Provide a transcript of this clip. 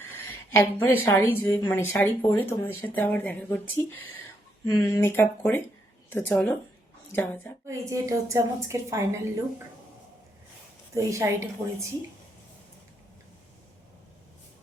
একবারে শাড়ি মানে শাড়ি পরে তোমাদের সাথে আবার দেখা করছি মেকআপ করে। তো চলো যাওয়া যাক। এই যে এটা হচ্ছে আমার আজকের ফাইনাল লুক। তো এই শাড়িটা পরেছি।